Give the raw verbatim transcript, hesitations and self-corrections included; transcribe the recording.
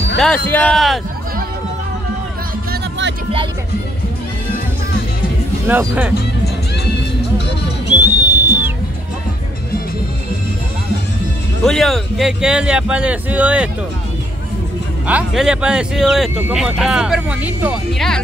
Gracias. Yo, yo no puedo chiflar. No. Julio, ¿qué, qué le ha parecido esto? ¿Ah? ¿Qué le ha parecido esto? ¿Cómo está? Está súper bonito. Mira.